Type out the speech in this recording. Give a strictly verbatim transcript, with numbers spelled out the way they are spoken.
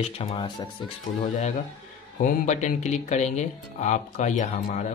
हमारा सक्सेसफुल हो जाएगा। Home button click करेंगे, आपका या हमारा।